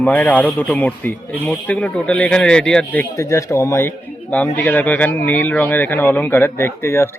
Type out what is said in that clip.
মায়ের আরো দুটো মূর্তি। এই মূর্তিগুলো টোটালি এখানে রেডি আর দেখতে জাস্ট অমায়িক। বাম দিকে দেখো এখানে নীল রঙের এখানে অলংকার, দেখতে জাস্ট।